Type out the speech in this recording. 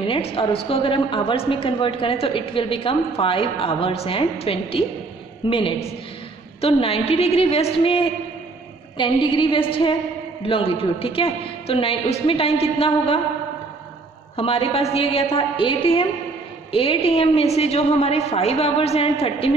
Minutes और उसको अगर हम आवर्स में कन्वर्ट करें तो it will become 5 hours and 20 minutes। तो 90 डिग्री वेस्ट में 10 डिग्री वेस्ट है लॉन्गिट्यूड, ठीक है। तो 9 उसमें टाइम कितना होगा? हमारे पास दिया गया था 8 AM। 8 AM में से जो हमारे 5 आवर्स एंड 30।